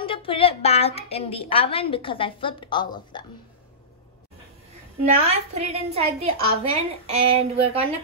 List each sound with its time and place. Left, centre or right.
0.0 s a woman's voice: centre
5.2 s a woman's voice: right